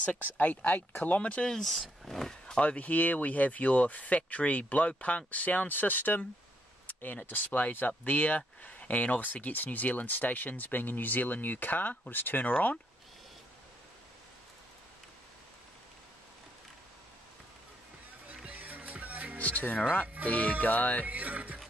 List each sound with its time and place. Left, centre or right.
0.7 s speech: left
1.2 s speech: left
1.5 s speech: centre
2.6 s speech: left
6.9 s a sound: left
7.2 s speech: left
18.3 s music: right
18.6 s music: right
19.3 s music: left
20.2 s speech: left
21.0 s speech: right